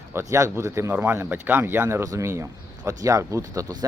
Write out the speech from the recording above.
От як бути тим нормальним батькам, я не розумію. От як бути татусем.